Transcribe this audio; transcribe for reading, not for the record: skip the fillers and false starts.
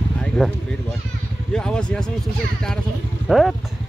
आएको भेट भयो। यो आवाज यहाँसम्म सुन्छ कि टाढासम्म? हेट।